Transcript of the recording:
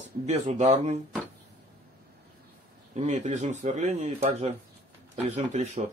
Безударный. Имеет режим сверления и также режим трещотки.